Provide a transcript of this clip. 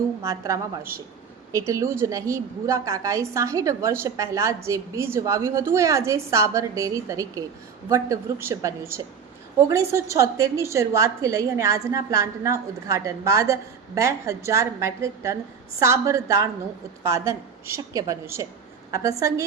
માત્રામાં મળશે. એટલું જ નહીં, ભૂરા કાકાએ 60 વર્ષ પહેલા જે બીજ વાવ્યું હતું એ આજે સાબર ડેરી તરીકે વટવૃક્ષ બન્યું છે. 1976ની શરૂઆતથી લઈ અને આજના પ્લાન્ટના ઉદ્ઘાટન બાદ 2000 મેટ્રિક ટન સાબરદાણનું ઉત્પાદન શક્ય બન્યું છે. આ પ્રસંગે.